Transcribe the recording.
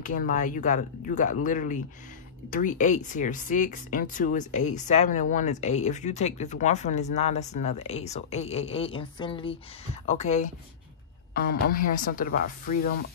Like you got literally 3 eights here. 6 and 2 is 8. 7 and 1 is 8. If you take this 1 from this 9, that's another 8. So 8, 8, 8, infinity. Okay. I'm hearing something about freedom.